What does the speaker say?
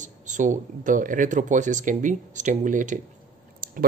So the erythropoiesis can be stimulated. But